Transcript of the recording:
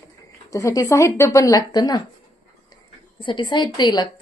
त्यासाठी साहित्य पण लागतं ना, त्यासाठी साहित्यही लागतं.